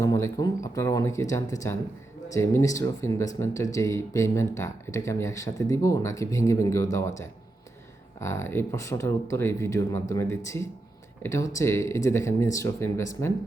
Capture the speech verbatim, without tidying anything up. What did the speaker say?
আসসালামু আলাইকুম। আপনারা অনেকেই জানতে চান যে মিনিস্ট্রি অফ ইনভেস্টমেন্টের যেই পেমেন্টটা, এটাকে আমি একসাথে দিব নাকি ভেঙে ভেঙেও দেওয়া যায়। এই প্রশ্নটার উত্তর এই ভিডিওর মাধ্যমে দিচ্ছি। এটা হচ্ছে এই যে দেখেন, ministry of investment.